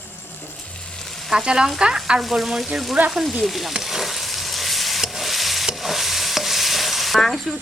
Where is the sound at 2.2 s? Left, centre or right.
Centre.